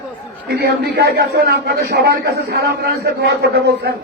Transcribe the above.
তিনি আমেরিকায় গেছেন, আপনাদের সবার কাছে সালাম জানাচ্ছে, দোয়া করতে বলছেন।